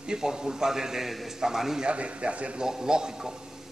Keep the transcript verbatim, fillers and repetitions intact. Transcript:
Y por culpa de, de, de esta manía de, de hacerlo lógico.